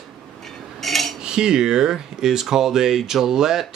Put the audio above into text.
Here is called a Gillette.